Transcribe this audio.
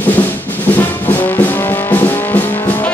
(no speech)